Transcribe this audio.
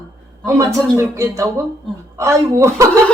엄마처럼 늙겠다고? 응. 아이고.